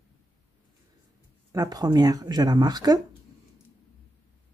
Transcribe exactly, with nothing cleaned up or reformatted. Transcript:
La première, je la marque.